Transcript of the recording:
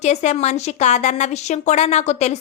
చేసే మనిషి కాదన్న విషయం కూడా నాకు తెలుసు.